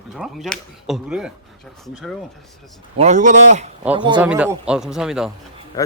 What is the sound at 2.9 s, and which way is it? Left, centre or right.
Speech, right.